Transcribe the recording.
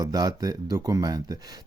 Дати документи.